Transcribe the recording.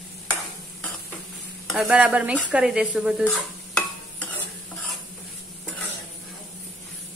હવે બરાબર મિક્સ કરી દઈશું બધું જ.